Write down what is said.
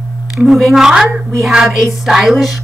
Moving on, we have a stylish